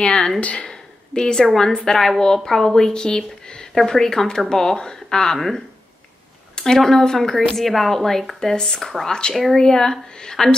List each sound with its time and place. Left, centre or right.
0.0 s speech: centre
0.4 s speech: left
0.7 s a sound: centre
1.4 s speech: centre
1.9 s speech: centre
3.2 s a sound: left
3.7 s speech: centre
6.5 s speech: centre
9.3 s speech: centre
9.6 s speech: centre